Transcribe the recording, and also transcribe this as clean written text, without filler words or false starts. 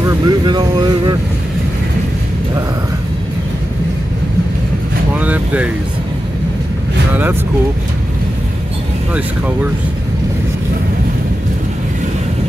Move it all over. One of them days. That's cool. Nice colors.